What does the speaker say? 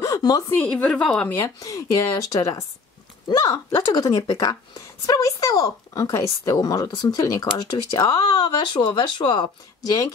Mocniej i wyrwałam je. Jeszcze raz. No, dlaczego to nie pyka? Spróbuj z tyłu! Okej, z tyłu może to są tylnie koła, rzeczywiście. O, weszło, weszło. Dzięki.